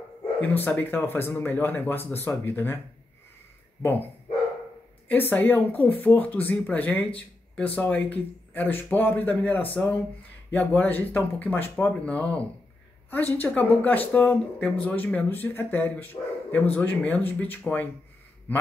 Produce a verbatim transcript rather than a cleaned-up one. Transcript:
E não sabia que estava fazendo o melhor negócio da sua vida, né? Bom, esse aí é um confortozinho pra gente. Pessoal aí que era os pobres da mineração e agora a gente tá um pouquinho mais pobre. Não, a gente acabou gastando. Temos hoje menos Ethereum, temos hoje menos Bitcoin.